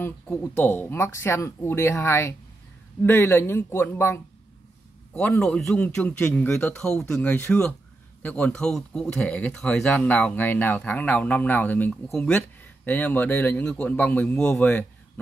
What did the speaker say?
Cụ tổ Maxell UD2. Đây là những cuộn băng có nội dung chương trình người ta thâu từ ngày xưa. Thế còn thâu cụ thể cái thời gian nào, ngày nào, tháng nào, năm nào thì mình cũng không biết. Thế nhưng mà đây là những cái cuộn băng mình mua về.